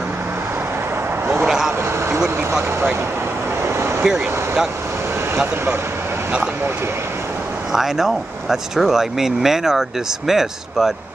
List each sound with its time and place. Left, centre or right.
1.2 s vehicle: right
2.1 s vehicle: centre
3.6 s vehicle: right
4.0 s speech: centre
7.7 s speech: centre